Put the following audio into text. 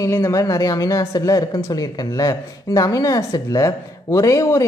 இந்த மாதிரி நிறைய அமினோ ஆசிட்லாம் இருக்குன்னு சொல்லியிருக்கேன்ல, இந்த அமினோ ஆசிடில் ஒரே ஒரு